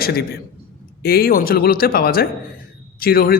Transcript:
দ্বীপে। এই অঞ্চলগুলোতে পাওয়া যায় চিরহরিৎ।